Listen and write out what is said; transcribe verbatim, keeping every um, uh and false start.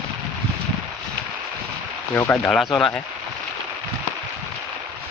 ह्यो काय धडाचो नाही.